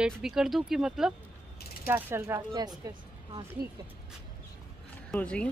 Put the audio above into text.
भी कर दूँ कि मतलब क्या चल रहा है, कैसे कैसे। हाँ ठीक है, हो जाइए।